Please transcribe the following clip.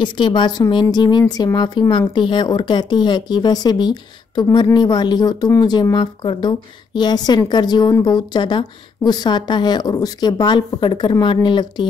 इसके बाद सुमेन जीविन से माफ़ी मांगती है और कहती है कि वैसे भी तुम मरने वाली हो, तुम मुझे माफ़ कर दो। यह सुनकर जीवन बहुत ज़्यादा गुस्सा आता है और उसके बाल पकड़कर मारने लगती है।